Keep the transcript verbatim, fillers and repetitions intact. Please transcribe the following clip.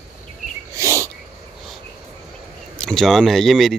जान है ये मेरी।